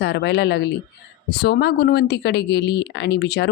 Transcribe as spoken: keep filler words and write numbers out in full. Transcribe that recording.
सारवायला लागली. सोमा गुणवंतीकडे गेली आणि विचारू.